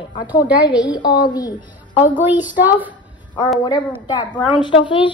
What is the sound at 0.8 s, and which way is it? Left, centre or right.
Speech, centre.